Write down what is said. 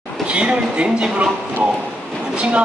黄色い点字ブロックの内側。